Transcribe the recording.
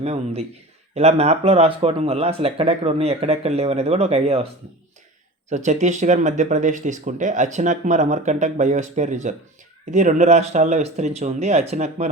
ఉంది. ఇలా మ్యాప్లో రాసుకోవడం వల్ల అసలు ఎక్కడెక్కడ ఉన్నాయి, ఎక్కడెక్కడ లేవు అనేది కూడా ఒక ఐడియా వస్తుంది. సో ఛత్తీస్గఢ్, మధ్యప్రదేశ్ తీసుకుంటే అచనక్మర్ అమర్కంటక్ బయోస్పియర్ రిజర్వ్, ఇది రెండు రాష్ట్రాల్లో విస్తరించి ఉంది. అచనక్మర్.